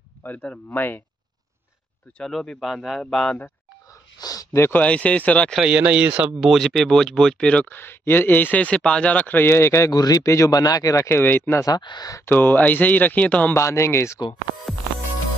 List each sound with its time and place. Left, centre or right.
0.2 s speech: centre
2.1 s a man's voice: centre
4.2 s a sound: left
4.7 s speech: centre
5.6 s speech: centre
6.4 s speech: centre
7.7 s speech: left
9.9 s speech: left
11.1 s speech: left
11.8 s speech: left
12.3 s speech: left
13.5 s speech: left
14.7 s music: centre